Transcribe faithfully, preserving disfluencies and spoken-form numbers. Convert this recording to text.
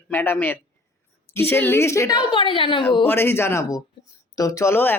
ম্যাডামের। কিসের লিস্ট সেটাও পরে জানাবো, পরেই জানাবো। তো চলো।